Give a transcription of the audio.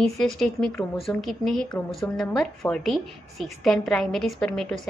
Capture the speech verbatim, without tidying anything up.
Initial stage में chromosome कितने हैं? Chromosome number forty six. Then primary spermatocyte.